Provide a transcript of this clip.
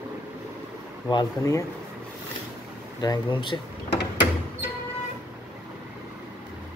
Balcony है drawing room से।